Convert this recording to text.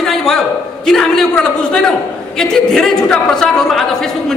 भयो? किन हामीले यो कुरालाई बुझ्दैनौँ? यति धेरै झुटा प्रचारहरू आज फेसबुक।